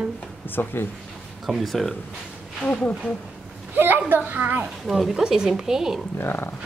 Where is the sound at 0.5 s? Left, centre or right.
Left.